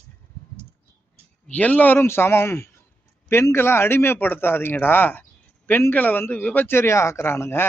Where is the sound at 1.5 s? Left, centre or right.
Left.